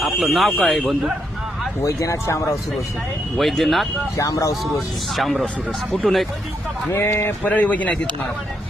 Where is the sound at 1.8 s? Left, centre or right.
Left.